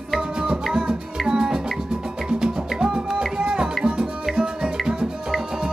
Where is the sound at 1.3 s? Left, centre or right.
Centre.